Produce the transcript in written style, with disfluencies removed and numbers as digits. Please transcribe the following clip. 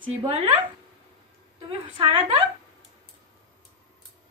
বলো, তুমি সাড়া দাও।